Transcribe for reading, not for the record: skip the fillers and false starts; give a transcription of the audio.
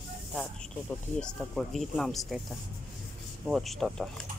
Так, что тут есть такое вьетнамское-то? Вот что-то.